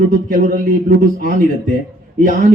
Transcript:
Bluetooth, ಕೆಲವರಲ್ಲಿ Bluetooth on ಇರುತ್ತೆ. ಈ ಆನ್.